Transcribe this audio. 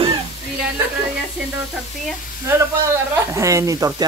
Mira, el otro día haciendo tortilla. No lo puedo agarrar. Ni tortilla.